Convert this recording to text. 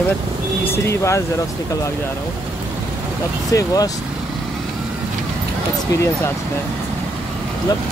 मैं तीसरी बार ज़ेरॉक्स निकलवा के जा रहा हूँ। सबसे वर्स्ट एक्सपीरियंस आज का है। मतलब।